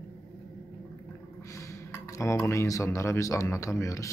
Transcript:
Ama bunu insanlara biz anlatamıyoruz.